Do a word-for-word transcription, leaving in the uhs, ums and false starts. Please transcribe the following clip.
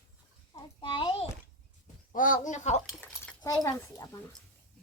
ใจ ออกเนี่ยเขาใช้ทางเสียมัน